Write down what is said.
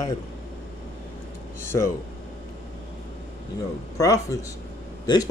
Idol. So, you know, prophets, they